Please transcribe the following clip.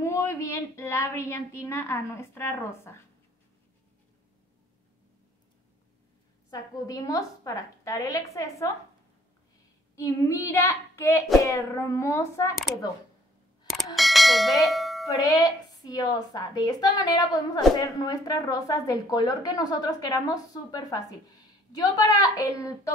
Muy bien la brillantina a nuestra rosa. Sacudimos para quitar el exceso. Y mira qué hermosa quedó. Se ve preciosa. De esta manera podemos hacer nuestras rosas del color que nosotros queramos súper fácil. Yo para el